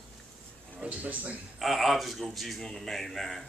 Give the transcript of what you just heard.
What you sing? I'll just go Jesus on the Main Line.